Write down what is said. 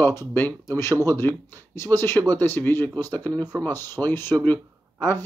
Pessoal, tudo bem? Eu me chamo Rodrigo e se você chegou até esse vídeo é que você está querendo informações sobre o